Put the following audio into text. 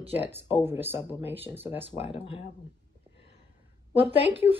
Inkjets over the sublimation, so that's why I don't have them. Well, thank you